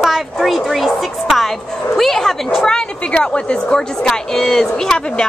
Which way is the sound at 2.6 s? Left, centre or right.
Centre.